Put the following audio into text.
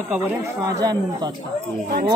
कब्र है शाहजहां मुमताज का।